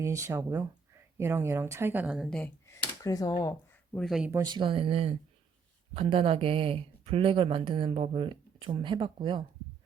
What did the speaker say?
ENC하고요. 얘랑 얘랑 차이가 나는데, 그래서 우리가 이번 시간에는 간단하게 black을 만드는 법을 좀 해봤고요.